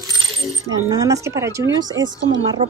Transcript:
Vean, nada más que para juniors es como más ropa.